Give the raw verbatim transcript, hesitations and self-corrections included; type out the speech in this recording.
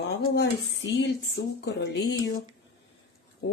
Добавила сіль, цукор, олію.